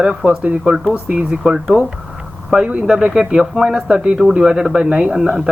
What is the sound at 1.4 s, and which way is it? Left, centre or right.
Speech, centre.